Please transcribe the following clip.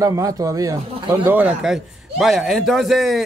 Más todavía. Son 2 horas que hay. Vaya, entonces.